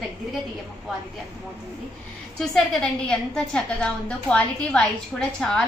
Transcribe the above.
దగ్గరగా తీయమ్మ, క్వాలిటీ అర్థమవుతుంది. చూసారు కదండి ఎంత చక్కగా ఉందో, క్వాలిటీ వైజ్ కూడా చాలా.